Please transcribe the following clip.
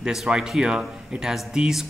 This right here, it has these